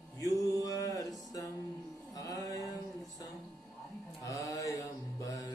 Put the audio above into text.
You are some, I am some, I am.